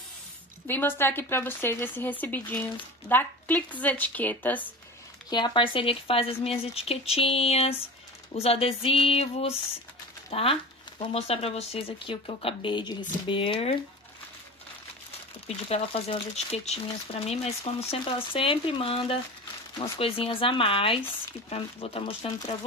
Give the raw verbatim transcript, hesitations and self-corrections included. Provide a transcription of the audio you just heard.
Vim mostrar aqui pra vocês esse recebidinho da Clix Etiquetas, que é a parceria que faz as minhas etiquetinhas, os adesivos, tá? Vou mostrar pra vocês aqui o que eu acabei de receber. Eu pedi pra ela fazer umas etiquetinhas pra mim, mas como sempre, ela sempre manda umas coisinhas a mais, que pra, vou tá mostrando pra vocês.